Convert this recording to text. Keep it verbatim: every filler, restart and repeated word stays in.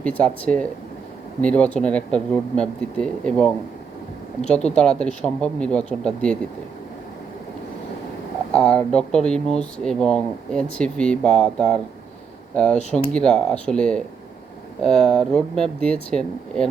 চাচ্ছে নির্বাচনের একটা রোড ম্যাপ দিতে এবং যত তাড়াতাড়ি সম্ভব নির্বাচনটা দিয়ে দিতে। আর ডক্টর ইউনূস এবং এনসিপি বা তার সঙ্গীরা আসলে রোডম্যাপ দিয়েছেন। এর।